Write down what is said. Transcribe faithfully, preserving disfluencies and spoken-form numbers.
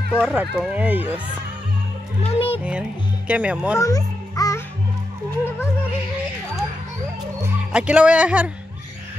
Corra con ellos. Mami. Miren, que mi amor. Aquí lo voy a dejar.